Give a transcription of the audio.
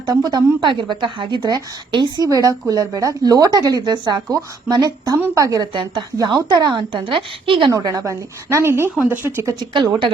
ತಂಪು ತಂಪಾಗಿರ್ಬೇಕಾ? ಹಾಗಿದ್ರೆ AC ಬೇಡ, ಕೂಲರ್ ಬೇಡ, ಲೋಟಗಳಿದ್ರೆ ಸಾಕು, ಮನೆ ತಂಪಾಗಿರುತ್ತೆ ಅಂತ. ಯಾವ ಥರ ಅಂತಂದ್ರೆ ಈಗ ನೋಡೋಣ ಬನ್ನಿ. ನಾನಿಲ್ಲಿ ಒಂದಷ್ಟು ಚಿಕ್ಕ ಚಿಕ್ಕ ಲೋಟಗಳು.